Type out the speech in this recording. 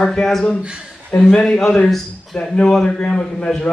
Sarcasm, and many others that no other grandma can measure